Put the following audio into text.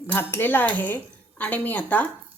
घातलेला आहे आणि मी आता.